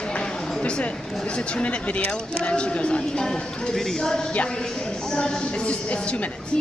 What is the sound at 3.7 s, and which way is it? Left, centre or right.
Speech, centre.